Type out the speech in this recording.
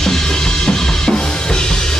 (no speech)